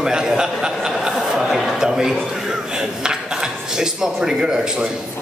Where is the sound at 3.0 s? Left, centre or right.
Centre.